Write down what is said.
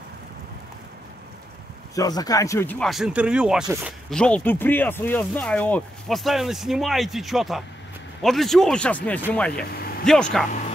Все, заканчивайте ваше интервью, вашу желтую прессу, я знаю, постоянно снимаете что-то. Вот для чего вы сейчас меня снимаете? Девушка!